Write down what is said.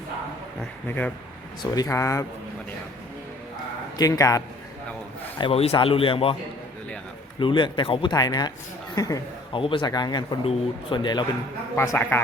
นะครับ สวัสดีครับ สวัสดีครับ เก่งกาจ ครับผม ไอ้บอกอีสานรู้เรื่องบ่ รู้เรื่องครับ รู้เรื่องแต่ขอพูดไทยนะฮะ ขอพูดภาษากลางกันคนดูส่วนใหญ่เราเป็นภาษากลาง